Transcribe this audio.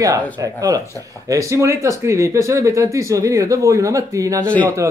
Ecco, allora, Simonetta scrive: mi piacerebbe tantissimo venire da voi una mattina dalle 9 alla